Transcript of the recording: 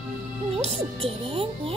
No, she didn't.